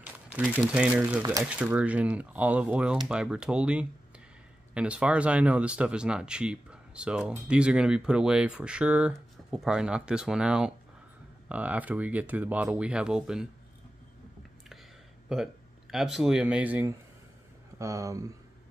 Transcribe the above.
3 containers of the extra virgin olive oil by Bertolli. And as far as I know, this stuff is not cheap. So these are going to be put away for sure. We'll probably knock this one out after we get through the bottle we have open. But absolutely amazing.